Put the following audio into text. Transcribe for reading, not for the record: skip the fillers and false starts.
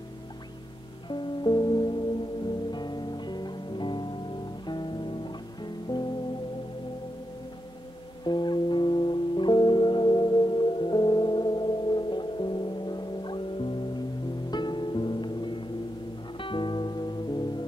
(no speech)